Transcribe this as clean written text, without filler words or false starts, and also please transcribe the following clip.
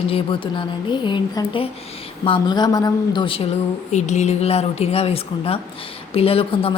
చేయబోతున్నానండి. ఏంటంటే మామూలుగా మనం దోశలు, ఇడ్లీలు ఇలా రొటీన్గా వేసుకుంటాం. పిల్లలు కొంతమంది.